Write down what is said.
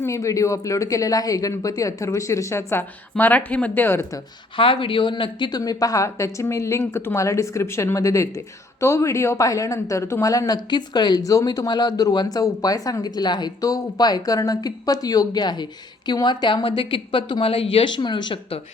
मी video upload केलेला आहे गणपती अथर्व शीर्षाचा मराठीमध्ये अर्थ. हा व्हिडिओ नक्की तुम्ही पहा, त्याची मी लिंक तुम्हाला डिस्क्रिप्शनमध्ये देते. तो व्हिडिओ पाहिल्यानंतर तुम्हाला नक्कीच कळेल जो मी तुम्हाला दुर्वांचा उपाय सांगितलेला आहे तो उपाय करणं कितपत योग्य आहे किंवा त्यामध्ये कितपत तुम्हाला यश मिळू शकतं.